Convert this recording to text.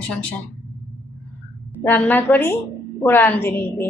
সংসার। রান্না করি পুরান জিনিস দিয়ে।